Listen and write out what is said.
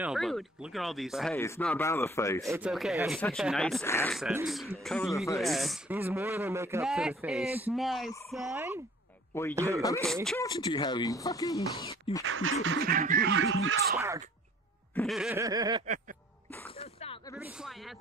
No, but look at all these. But hey, it's not about the face. It's okay. It has such nice assets. Cover the face. Yeah, these more than make up for the face. That is my son. What you do? How many children do you have? You fucking... You swag. Stop. Everybody quiet.